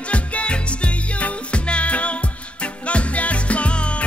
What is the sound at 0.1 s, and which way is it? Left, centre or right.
Music, left.